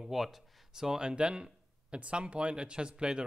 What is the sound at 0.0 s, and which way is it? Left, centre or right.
Speech, centre.